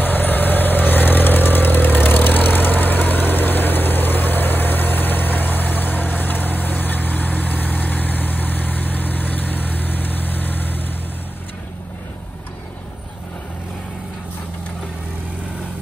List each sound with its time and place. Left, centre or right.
0.0 s vehicle: left